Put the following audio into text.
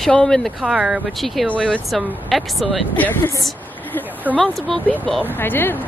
Show them in the car, but she came away with some excellent gifts for multiple people. I did.